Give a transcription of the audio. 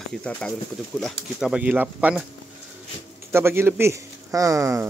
Kita tak kedekut lah. Kita bagi 8 lah. Kita bagi lebih. Ha.